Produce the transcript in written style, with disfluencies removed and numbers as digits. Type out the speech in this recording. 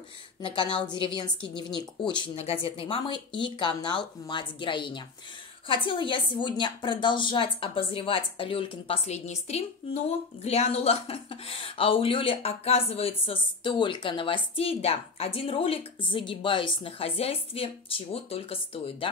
На канал «Деревенский дневник очень многодетной мамы» и канал «Мать-героиня». Хотела я сегодня продолжать обозревать Лёлькин последний стрим, но глянула, а у Лёли оказывается столько новостей, да, один ролик «Загибаюсь на хозяйстве», чего только стоит, да.